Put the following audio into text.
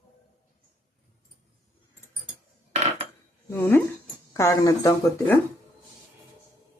నూనె కాగనిద్దాం కొద్దిగా.